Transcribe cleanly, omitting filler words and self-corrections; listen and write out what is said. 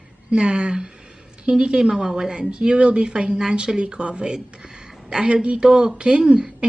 Na hindi kayo mawawalan. You will be financially covered. Dahil dito, King.